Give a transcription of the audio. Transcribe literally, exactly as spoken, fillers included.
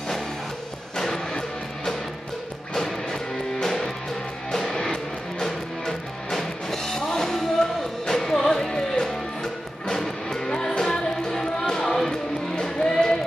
On the road for forty days. Last night it went wrong, put me in a haze.